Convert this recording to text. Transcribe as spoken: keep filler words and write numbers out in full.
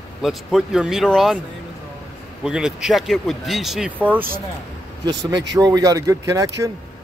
Let's put your meter on. We're gonna check it with D C first, just to make sure we got a good connection.